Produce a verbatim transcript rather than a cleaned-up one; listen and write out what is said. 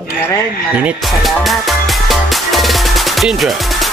Na rin. Maraming Init. Salamat. Intro.